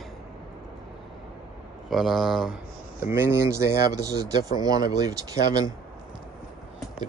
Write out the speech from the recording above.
But the Minions they have, but this is a different one. I believe it's Kevin. The